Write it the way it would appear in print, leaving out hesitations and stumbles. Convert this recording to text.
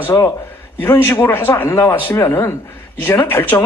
이런 식으로 해서 안 나왔으면은 이제는 결정을.